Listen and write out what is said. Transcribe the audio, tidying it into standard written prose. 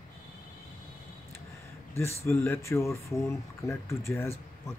This will let your phone connect to Jazz.